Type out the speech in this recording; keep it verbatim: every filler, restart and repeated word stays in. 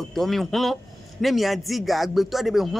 Tɔ mi hlɔ̃ ne miadi ga agbetɔ ɖe be hlɔ̃.